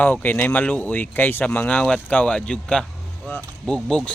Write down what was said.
Kay nay maluoy kaysa mangawat ka wa jud ka. Wa. Bugbog.